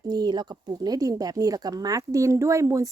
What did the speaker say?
นี้แล้วก็ปลูกในดินแบบนี้แล้วก็หมักดินด้วยมูล